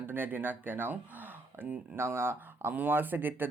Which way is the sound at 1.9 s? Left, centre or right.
Right.